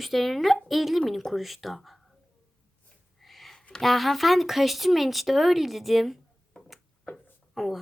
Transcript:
Müşterinin 50 mini kuruştu. Ya hanımefendi, karıştırmayın işte, öyle dedim. Allah.